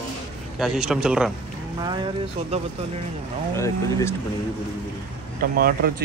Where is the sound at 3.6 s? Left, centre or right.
Centre.